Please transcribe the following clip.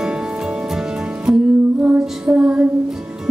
You are child.